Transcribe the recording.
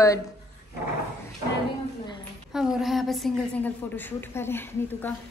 अब हो रहा है यहाँ पे single single photoshoot. पहले नीतू का।